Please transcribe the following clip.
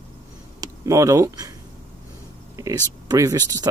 Model is previous